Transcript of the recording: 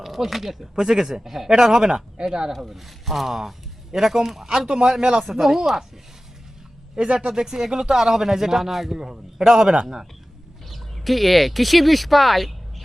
পচে গেছে। পচে গেছে। হ্যাঁ। এটা আর হবে না? এটা আর হবে না। এরকম আর তো মেল আছে তাহলে। বহু আছে। এই যে একটা দেখছি, এগুলো তো আর হবে না, যেটা না, এগুলো হবে না। এটা হবে না। না। কি কৃষি বিষ পায়।